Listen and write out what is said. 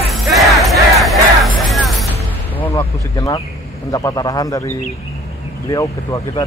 Mohon waktu sejenak mendapat arahan dari beliau ketua kita.